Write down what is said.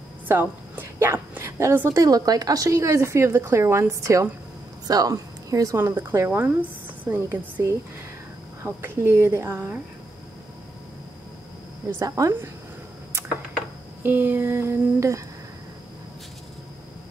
So yeah, that is what they look like. I'll show you guys a few of the clear ones too. So here's one of the clear ones, so then you can see how clear they are. There's that one. And